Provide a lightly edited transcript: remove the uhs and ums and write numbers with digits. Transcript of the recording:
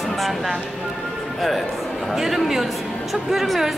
Benden. Evet. Görünmüyoruz. Çok görünmüyoruz.